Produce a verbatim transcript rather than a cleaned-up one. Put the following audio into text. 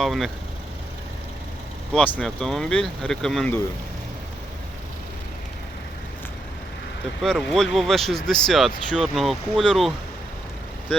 Класний автомобіль, рекомендую. Тепер Volvo V шістдесят чорного кольору.